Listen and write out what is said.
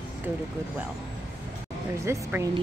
Go to Goodwill. There's this Brandy.